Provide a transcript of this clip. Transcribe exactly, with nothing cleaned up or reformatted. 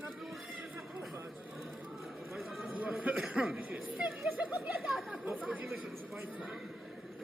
Wstyd jeszcze kobieta atakować! Rozchodzimy się, proszę Państwa.